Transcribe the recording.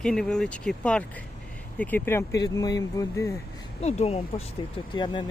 Такий невеличкий парк, який прямо перед моїм, ну, домом почти. Тут я на